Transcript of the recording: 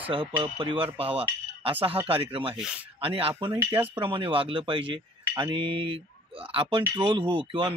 परिवार पाहावा असा हा कार्यक्रम आहे आणि आपणही त्याचप्रमाणे वागलं पाहिजे आणि आपण ट्रोल होऊ किंवा.